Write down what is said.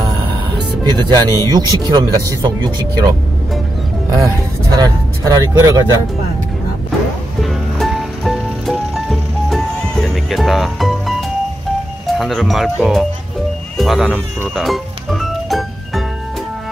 스피드 제한이 60km입니다. 시속 60km. 아, 차라리 걸어가자. 재밌겠다. 하늘은 맑고 바다는 푸르다.